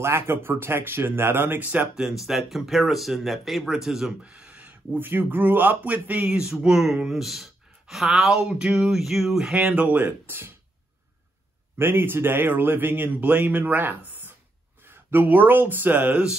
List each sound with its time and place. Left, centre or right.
0.0 s speech: right
1.6 s speech: right
2.0 s speech: centre
4.2 s speech: centre
9.5 s speech: centre; by 10.5 s right
11.8 s speech: right